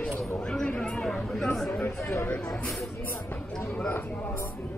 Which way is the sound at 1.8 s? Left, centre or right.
Left.